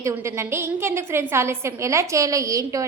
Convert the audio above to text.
ఉంటుందండి. ఇంకెందుకు ఫ్రెండ్స్ ఆలస్యం, ఎలా చేయాలో ఏంటో.